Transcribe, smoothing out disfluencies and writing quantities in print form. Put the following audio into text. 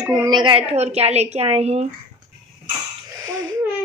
घूमने गए थे और क्या लेके आए हैं?